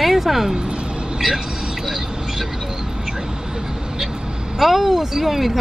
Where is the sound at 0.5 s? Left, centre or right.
Right.